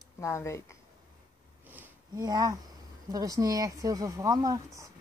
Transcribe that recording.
Na een week. Ja, er is niet echt heel veel veranderd.